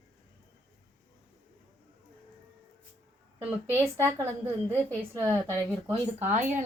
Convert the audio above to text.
நம்ம பேஸ்ட்டாக கலந்து வந்து ஃபேஸில் தடவிருக்கோம். இது காயிற.